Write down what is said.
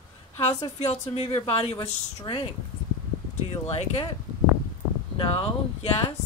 How's it feel to move your body with strength? Do you like it? No? Yes?